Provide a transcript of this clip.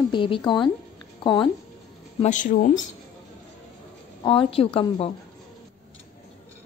Baby corn, corn, mushrooms और cucumber.